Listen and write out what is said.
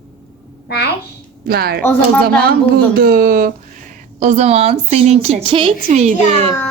Ver. Ver. O zaman ben buldum. Buldu. O zaman seninki seçtim. Kate miydi? Ya.